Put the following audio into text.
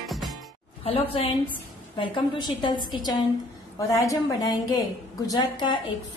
Hello friends, welcome to Sheetal's kitchen. और आज हम बनाएंगे गुजरात का एक